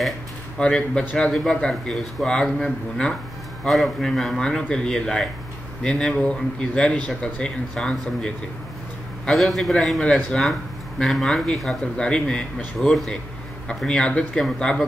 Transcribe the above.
और एक बछड़ा ज़िबा करके उसको आग में भूना और अपने मेहमानों के लिए लाए, जिन्हें वो उनकी ज़ाहिरी शक्ल से इंसान समझे थे। हज़रत इब्राहीम अलैहिस्सलाम मेहमान की खातिरदारी में मशहूर थे। अपनी आदत के मुताबिक।